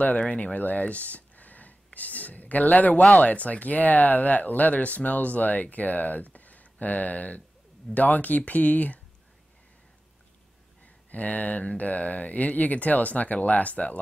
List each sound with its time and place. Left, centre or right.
0.0 s speech: left
10.8 s speech: left